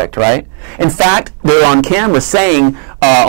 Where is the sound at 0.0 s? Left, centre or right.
Centre.